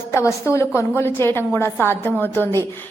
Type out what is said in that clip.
వస్తువులు కొనుగోలు చేయడం కూడా సాధ్యమవుతుంది.